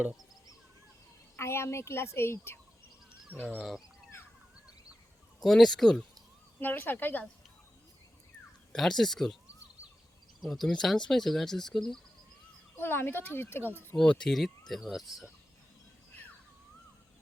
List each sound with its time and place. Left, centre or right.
1.4 s speech: left
3.6 s speech: centre
5.4 s speech: centre
6.6 s speech: left
8.7 s speech: centre
10.4 s speech: centre
12.7 s speech: left
13.9 s speech: centre